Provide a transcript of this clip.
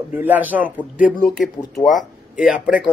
De l'argent pour débloquer pour toi et après.